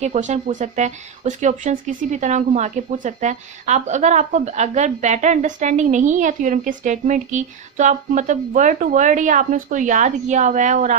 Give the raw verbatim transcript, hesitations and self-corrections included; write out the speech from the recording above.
के क्वेश्चन पूछ सकता है, उसके ऑप्शंस किसी भी तरह घुमा के पूछ सकता है। आप अगर आपको अगर बेटर अंडरस्टैंडिंग नहीं है थ्योरम के स्टेटमेंट की, तो आप मतलब word to word ही आपने उसको याद किया हुआ है और।